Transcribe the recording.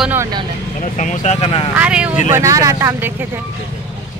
दोनों। समोसा का ना। अरे वो बना रहा था, हम देखे थे।